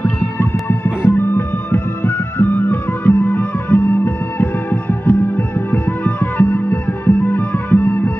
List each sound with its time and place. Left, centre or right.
0.0 s music: left